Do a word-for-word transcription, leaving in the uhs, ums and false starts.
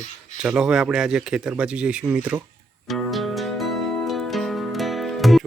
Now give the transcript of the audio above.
ચલો, હવે આપણે આજે ખેતર બાજુ જઈશું મિત્રો.